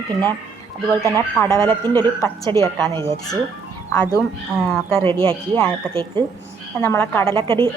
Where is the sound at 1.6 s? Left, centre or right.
Centre.